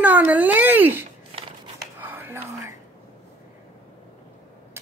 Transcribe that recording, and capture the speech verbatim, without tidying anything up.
On the leash. Oh, Lord.